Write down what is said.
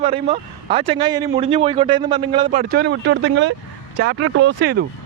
പറയുമ്പോൾ ആ ചങ്ങായി ഇനി മുടിഞ്ഞു പോയിക്കോട്ടെ എന്ന് പറഞ്ഞ് നിങ്ങളത് പഠിച്ചവന് വിട്ടുകൊടുത്ത് നിങ്ങൾ ചാപ്റ്റർ ക്ലോസ് ചെയ്തു.